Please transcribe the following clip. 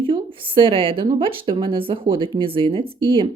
Всередину, бачите, в мене заходить мізинець, і